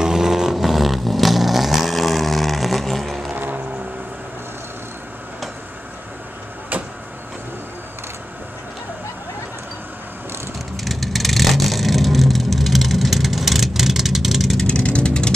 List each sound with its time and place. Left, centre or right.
0.0 s vehicle: centre
3.3 s vehicle: right
6.7 s vehicle: right
10.8 s vehicle: centre
14.7 s vehicle: left